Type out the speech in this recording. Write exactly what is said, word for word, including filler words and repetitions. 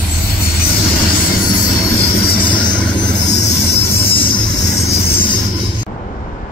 (no speech)